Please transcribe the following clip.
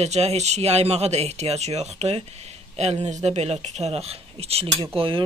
Heç yaymağa da ehtiyac yoxdur. Əlinizdə belə tutaraq içliyi qoyursunuz.